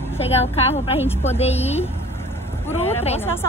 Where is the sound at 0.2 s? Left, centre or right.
Centre.